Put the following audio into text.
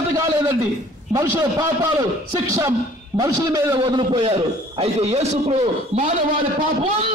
కాలేదండి. మనుషుల పాపాలు శిక్ష మనుషుల మీద వదిలిపోయారు. అయితే యేసు ప్రభు మానవాళి పాపం.